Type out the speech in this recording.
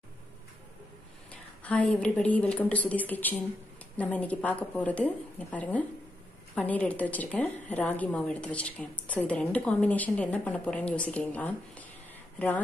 Hi everybody, welcome to Sudhi's kitchen. நம்ம இன்றைக்கி பார்க்க போகிறது, இங்கே பாருங்கள், பன்னீர் எடுத்து வச்சுருக்கேன், ராகி மாவு எடுத்து வச்சுருக்கேன். ஸோ இது ரெண்டு காம்பினேஷனில் என்ன பண்ண போகிறேன்னு யோசிக்கிறீங்களா?